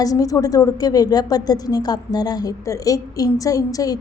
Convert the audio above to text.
आज मी थोडे दोडके वेगळ्या पद्धतीने कापणार आहे. तर 1 इंच इंच.